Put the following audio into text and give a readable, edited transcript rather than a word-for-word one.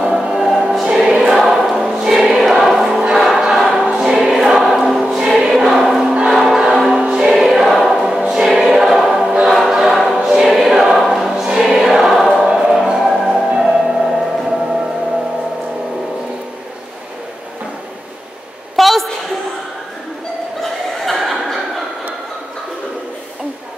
Shake it off, shake it off, shake it off, shake it off, shake it off, shake it off, shake it off, shake it off. Post.